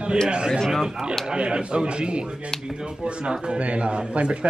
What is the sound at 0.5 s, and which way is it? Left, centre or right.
Speech, centre.